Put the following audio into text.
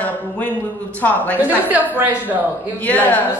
Up when we would talk. Like, it was still fresh though. It was, like, it was